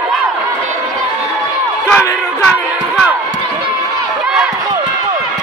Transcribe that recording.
Go, Mero, go, Mero, go!